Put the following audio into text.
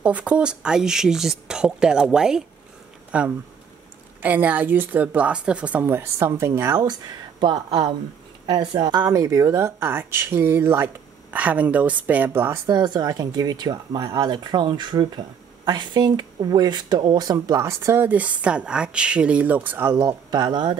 Of course, I usually just took that away, and I use the blaster for something else. But as an army builder, I actually like having those spare blasters so I can give it to my other clone trooper. I think with the Awesome Blaster, this set actually looks a lot better.